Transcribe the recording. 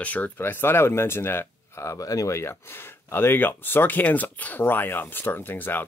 The shirts, but I thought I would mention that. But anyway, yeah. There you go. Sarkhan's Triumph, starting things out.